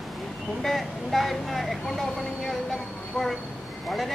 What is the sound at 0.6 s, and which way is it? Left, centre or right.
Speech, centre.